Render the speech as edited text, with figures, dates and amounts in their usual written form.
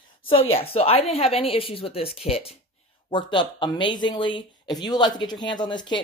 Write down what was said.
So yeah, so I didn't have any issues with this kit. Worked up amazingly. If you would like to get your hands on this kit,